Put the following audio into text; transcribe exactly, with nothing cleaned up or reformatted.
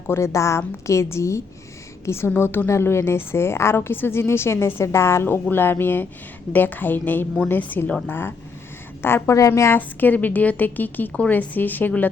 করে দাম কেজি। কিছু নতুন আলু এনেছে, আরও কিছু জিনিস এনেছে, ডাল, ওগুলো আমি দেখাই নেই, মনে ছিল না। তারপরে আমি আজকের ভিডিওতে কি কি করেছি সেগুলো।